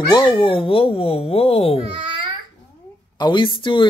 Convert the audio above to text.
Whoa, whoa, whoa, whoa, whoa. Are we still